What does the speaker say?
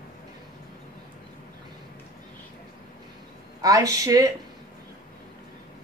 Ayşe.